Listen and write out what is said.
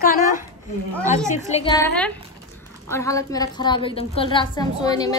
खाना आज चिप्स लेके आया है और हालत मेरा खराब है एकदम। कल रात से हम सोए नहीं।